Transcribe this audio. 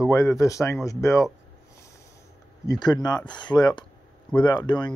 The way that this thing was built, you could not flip without doing